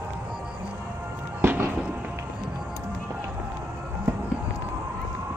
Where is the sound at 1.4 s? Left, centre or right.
Right.